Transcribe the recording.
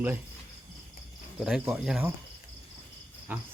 เลย ตัวใดเกาะยะแล้ว เอา